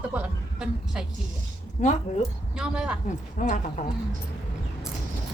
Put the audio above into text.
แต่พวกอันเพิ่นใส่ขี้อะ เนาะหรือ ยอมเลยว่ะ อืมต้องมาของเขา อืม